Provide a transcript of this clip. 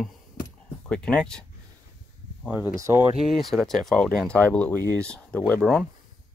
Quick connect over the side here. So that's our fold down table that we use the Weber on.